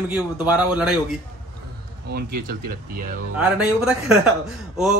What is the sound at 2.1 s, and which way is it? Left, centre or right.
Speech, right.